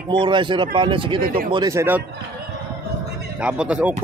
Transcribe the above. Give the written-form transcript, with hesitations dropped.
Muray si Rapales, kita tukbo di side out. Nabot na sa.